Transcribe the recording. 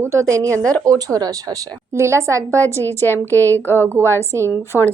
તો તેની અંદર ઓછો રસ હશે. લીલા શાકભાજી જેમ કે ગુવારસિંગ, ફણ.